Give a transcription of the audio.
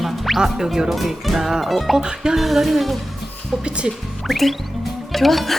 아, 여기 여러 개 있다. 야야, 나린아 이거. 피치 어때? 좋아?